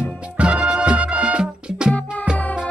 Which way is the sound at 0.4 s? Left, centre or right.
Right.